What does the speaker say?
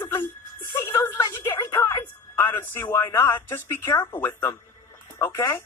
See those legendary cards? I don't see why not. Just be careful with them. Okay?